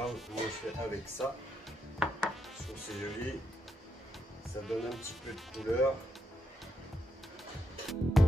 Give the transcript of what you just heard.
Moi je fais avec ça. Je trouve que c'est joli. Ça donne un petit peu de couleur.